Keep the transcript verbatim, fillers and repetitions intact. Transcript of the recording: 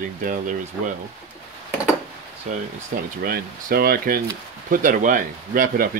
Down there as well. So it's starting to rain. So I can put that away, wrap it up in.